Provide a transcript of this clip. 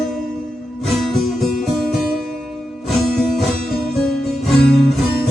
(no speech)